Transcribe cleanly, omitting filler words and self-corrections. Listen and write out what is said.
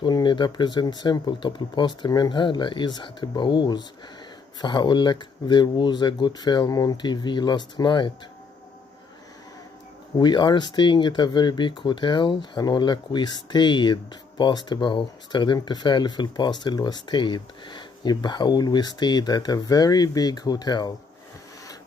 تقول إن ده present simple. طب ال past منها؟ لا، is هتبقى was، فهقول لك there was a good film on TV last night. We are staying at a very big hotel. هنقول لك we stayed، past بقى اهو، استخدمت فعل في ال past اللي هو stayed، يبقى هقول we stayed at a very big hotel.